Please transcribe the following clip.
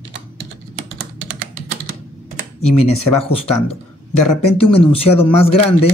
Y miren, se va ajustando. De repente un enunciado más grande.